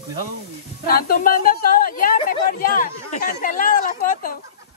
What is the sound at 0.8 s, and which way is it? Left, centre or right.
Speech, left.